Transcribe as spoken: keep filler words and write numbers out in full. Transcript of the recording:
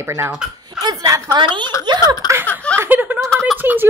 Now. It's not funny. Yuck. I don't know how to change you.